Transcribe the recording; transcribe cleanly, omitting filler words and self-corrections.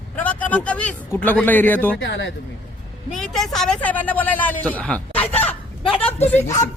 प्रभाग क्रमांक 20. कुठला कुठला एरिया तो? मी इथे सावे साहेबांना बोलायला आलेली. चला, हा. मॅडम, तुम्ही काम.